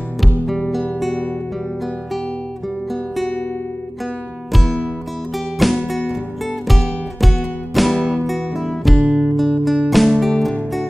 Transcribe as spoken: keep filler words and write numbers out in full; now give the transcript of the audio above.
(no speech)